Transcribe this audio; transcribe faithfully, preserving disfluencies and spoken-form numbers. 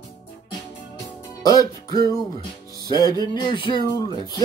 Let's groove, set in your shoe. Let's